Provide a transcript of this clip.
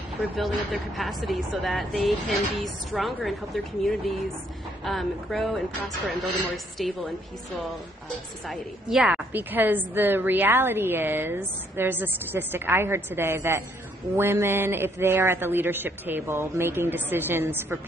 We're building up their capacity so that they can be stronger and help their communities grow and prosper and build a more stable and peaceful society. Yeah, because the reality is, there's a statistic I heard today that women, if they are at the leadership table making decisions for